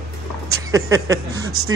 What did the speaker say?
Steve.